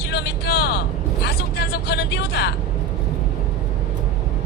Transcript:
킬로미터 과속 단속하는 디오다.